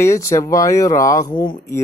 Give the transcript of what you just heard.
செவ்வாயும் ராகுவும்.